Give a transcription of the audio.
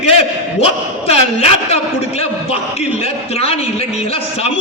ஒத்த லேப்டாப் கொடுக்கல, வக்கு இல்ல, திராணி இல்ல. நீ எல்லாம் சமூக.